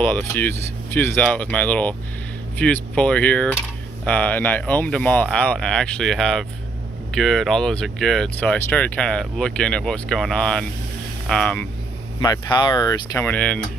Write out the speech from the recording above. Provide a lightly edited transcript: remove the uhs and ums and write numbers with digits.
All the fuses out with my little fuse puller here, and I ohmed them all out, and I actually have good, all those are good. So I started kind of looking at what's going on. My power is coming in.